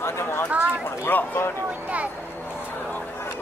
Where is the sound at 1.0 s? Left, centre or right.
Left.